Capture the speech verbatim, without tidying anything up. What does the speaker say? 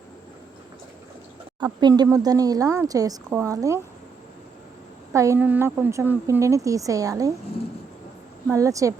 ఆ పిండి ముద్దని ఇలా చేసుకోవాలి. పైనున్న కొంచెం పిండిని తీసేయాలి. మళ్ళీ.